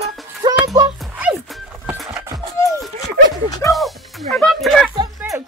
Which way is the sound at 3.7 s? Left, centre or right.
Centre.